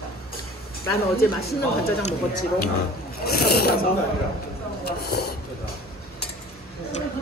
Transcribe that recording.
난 어제 맛있는 간짜장 먹었지롱. 가서.